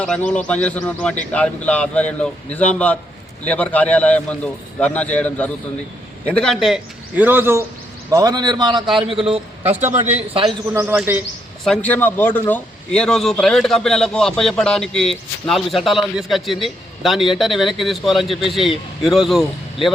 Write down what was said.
రంగంలో పనిచేస్తున్నటువంటి కార్మికుల ఆధ్వర్యంలో నిజామాబాద్ లేబర్ కార్యాలయం ముందు ధర్నా చేయడం జరుగుతుంది. ఎందుకంటే ఈరోజు భవన నిర్మాణ కార్మికులు కష్టపడి సాధించుకున్నటువంటి సంక్షేమ బోర్డును ఏ రోజు ప్రైవేట్ కంపెనీలకు అప్పచెప్పడానికి 4 చట్టాలను తీసుకొచ్చింది. దాన్ని వెంటనే వెనక్కి తీసుకోవాలని చెప్పేసి ఈరోజు లేబర్.